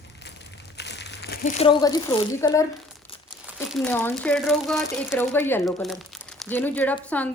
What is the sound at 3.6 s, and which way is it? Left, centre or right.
Speech, centre.